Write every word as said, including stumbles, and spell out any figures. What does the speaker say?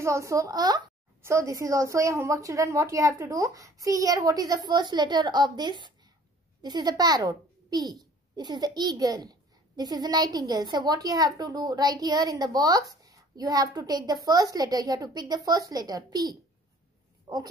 Is also a so this is also a homework, children. What you have to do? See here, what is the first letter of this? This is the parrot, P. This is the eagle. This is the nightingale. So what you have to do right here in the box, you have to take the first letter. You have to pick the first letter, P. Okay.